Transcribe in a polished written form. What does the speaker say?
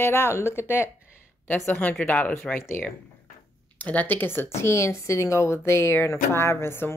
That out and look at that. That's $100 right there. And I think it's a 10 sitting over there and a 5 and some.